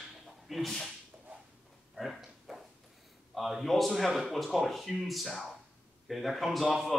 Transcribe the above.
Bugee. All right. You also have what's called a hewn sow. Okay, that comes off